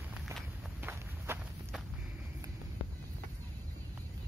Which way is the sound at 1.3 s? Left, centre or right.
Right.